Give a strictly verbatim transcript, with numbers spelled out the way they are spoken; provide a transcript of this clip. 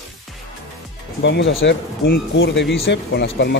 Vamos a hacer un curl de bíceps con las palmas.